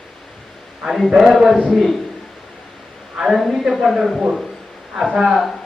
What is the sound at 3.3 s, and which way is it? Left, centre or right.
Speech, centre.